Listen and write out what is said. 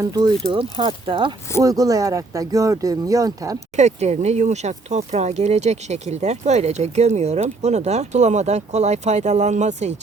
Duyduğum, hatta uygulayarak da gördüğüm yöntem, köklerini yumuşak toprağa gelecek şekilde böylece gömüyorum. Bunu da sulamadan kolay faydalanması için.